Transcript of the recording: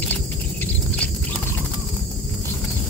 (no speech)